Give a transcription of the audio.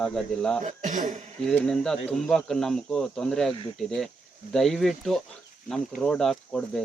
ಆಗೋದಿಲ್ಲ. ಇದರಿಂದ ತುಂಬ ನಮಗೂ ತೊಂದರೆ ಆಗಿಬಿಟ್ಟಿದೆ. ದಯವಿಟ್ಟು ನಮ್ಗೆ ರೋಡ್ ಹಾಕಿ ಕೊಡಬೇಕು.